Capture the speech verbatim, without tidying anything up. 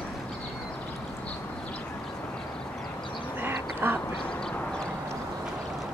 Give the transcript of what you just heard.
Back up.